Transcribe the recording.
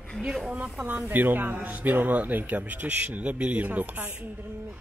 1.10'a falan denk 1.10 gelmişti. 1.10'a denk gelmişti. Şimdi de 1.29. İndirim.